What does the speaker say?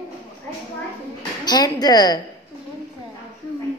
Panda.